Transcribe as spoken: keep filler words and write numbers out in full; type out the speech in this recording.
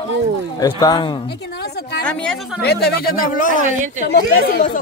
Están... Es que no lo sacaron. A mí esos son Este bicho está flojo. Somos pésimos.